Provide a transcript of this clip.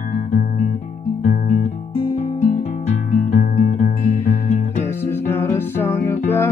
This is not a song about.